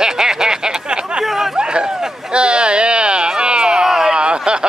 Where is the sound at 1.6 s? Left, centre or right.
Right.